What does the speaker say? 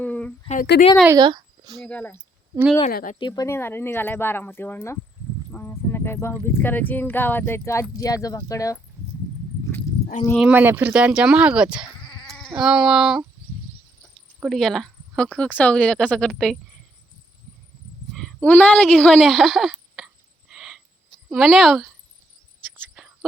कधी येणार आहे ग? निघाला. निघाला का? ते पण येणार आहे, निघालाय बारामतीवरनं. मग संध्याकाळी भाऊबीज करायची आणि गावात जायचं आजी आजोबाकडं. आणि मन्या फिरतो यांच्या महागच. आव, आव. कुठे गेला? हक हक, सावलीला कसं करतंय. ऊन आलं की मन्या, मन्या.